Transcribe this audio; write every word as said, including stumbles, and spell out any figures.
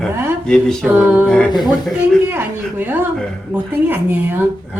예비 시어머니. 어, 못된 게 아니고요. 네. 못된 게 아니에요.